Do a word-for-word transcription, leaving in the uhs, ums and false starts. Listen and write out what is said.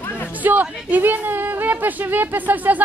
Все, і він е, випише, виписався.